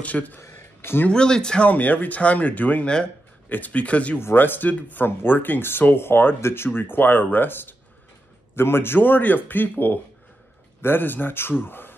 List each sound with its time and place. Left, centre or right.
0.0 s speech: left
0.4 s a sound: left
1.0 s speech: centre
1.7 s speech: left
4.2 s speech: left